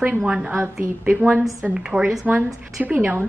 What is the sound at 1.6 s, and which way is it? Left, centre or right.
Speech, right.